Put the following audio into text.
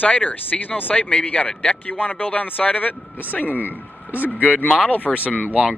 Site or a seasonal site, maybe you got a deck you want to build on the side of it. This thing is a good model for some long